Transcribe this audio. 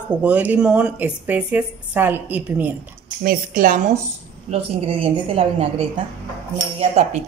Jugo de limón, especies, sal y pimienta. Mezclamos los ingredientes de la vinagreta, media tapita.